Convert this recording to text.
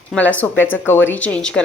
मला सोफ्याचं कवरही चेंज.